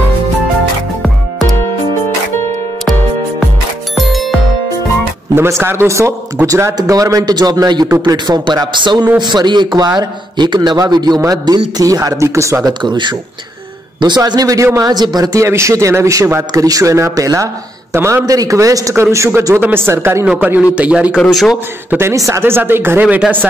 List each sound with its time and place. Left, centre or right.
2.8 s music: centre
5.3 s a man's voice: right
12.8 s a man's voice: right
15.4 s a man's voice: right
20.2 s a man's voice: right
21.2 s a man's voice: centre
22.1 s a man's voice: right
22.4 s speech: right
23.0 s speech: centre